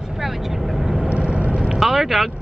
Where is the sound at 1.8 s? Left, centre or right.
Centre.